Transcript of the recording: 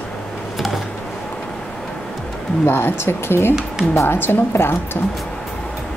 Bate aqui, bate no prato.